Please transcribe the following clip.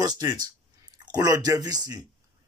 State, kó lọ jẹ VC.